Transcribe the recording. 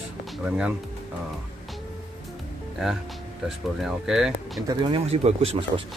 Keren kan? Oh. Ya, dashboardnya oke, interiornya masih bagus Mas Bos.